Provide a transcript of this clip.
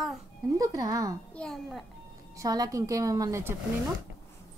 ఎందుకురా? షాలాకి ఇంకేమేమన్నా చెప్పు నేను.